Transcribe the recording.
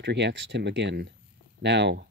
After he asked him again, "Now,